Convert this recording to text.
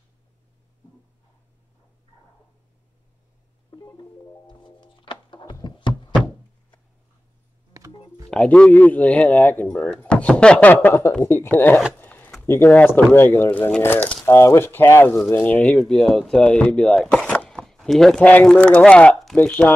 I do usually hit Hackenberg. You can ask the regulars in here. I wish Kaz was in here. He would be able to tell you. He'd be like, he hits Hackenberg a lot. Big Sean.